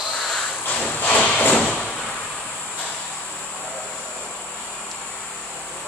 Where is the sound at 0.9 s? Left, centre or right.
Left.